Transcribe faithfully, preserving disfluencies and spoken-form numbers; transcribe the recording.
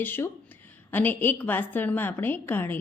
લઈશું અને એક વાસણમાં આપણે કાઢી.